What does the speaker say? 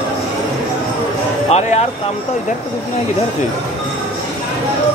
अरे यार काम तो इधर से घुसना है, इधर से।